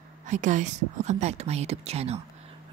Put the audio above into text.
Hi guys, welcome back to my YouTube channel.